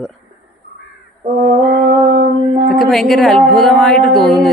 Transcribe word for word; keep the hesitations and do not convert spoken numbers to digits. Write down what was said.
ഇതൊക്കെ ഭയങ്കര അത്ഭുതമായിട്ട് തോന്നുന്നു.